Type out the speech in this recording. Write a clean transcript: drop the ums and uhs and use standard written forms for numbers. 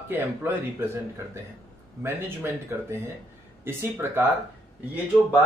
आपके employ represent करते हैं, मैनेजमेंट करते हैं। इसी प्रकार ये जो।